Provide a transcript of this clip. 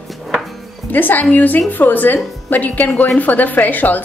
This I'm using frozen, but you can go in for the fresh also.